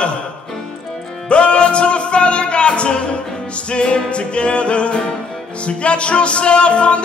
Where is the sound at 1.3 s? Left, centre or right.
Left.